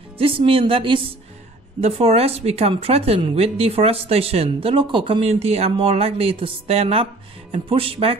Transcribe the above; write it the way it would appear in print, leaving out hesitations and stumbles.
This means that if the forest become threatened with deforestation, the local community are more likely to stand up and push back.